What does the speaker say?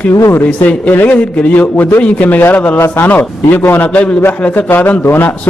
Ugu horreysay ee laga hirgeliyo wadooyinka magaalada Laascanood, iyagoona qayb libaaxle ka qaadan doona.